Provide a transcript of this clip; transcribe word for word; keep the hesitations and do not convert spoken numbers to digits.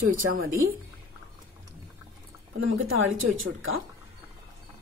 ഒഴിച്ചാൽ മതി. അപ്പം നമുക്ക് താളിച്ചൊഴിച്ചു കൊടുക്കാം.